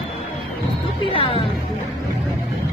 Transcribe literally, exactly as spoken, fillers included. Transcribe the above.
Estúpida.